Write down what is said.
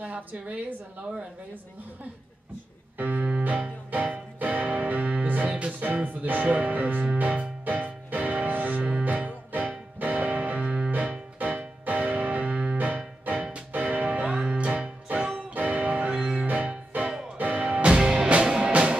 I have to raise and lower and raise and lower. The same is true for the short person.